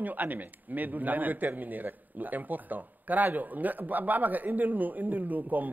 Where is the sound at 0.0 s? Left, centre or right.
Right.